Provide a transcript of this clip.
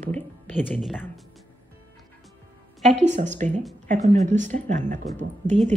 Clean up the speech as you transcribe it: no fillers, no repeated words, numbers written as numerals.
করে ভেজে নিলাম। একই সসপ্যানে এখন নুডলসটা রান্না করব। দিয়ে দিলাম।